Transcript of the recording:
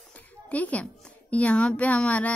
ठीक है, यहाँ पे हमारा।